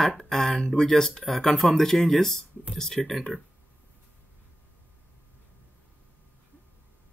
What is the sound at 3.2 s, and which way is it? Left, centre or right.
Speech, centre.